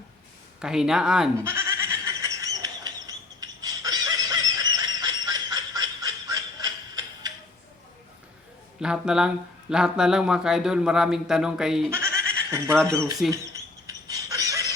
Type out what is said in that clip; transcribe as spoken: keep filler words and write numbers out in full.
Kahinaan. Lahat na lang, lahat na lang mga ka-idol, maraming tanong kay Brother Jose.